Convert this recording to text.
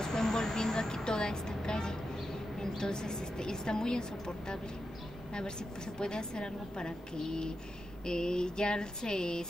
Fue envolviendo aquí toda esta calle, entonces está muy insoportable. A ver si se puede hacer algo para que ya se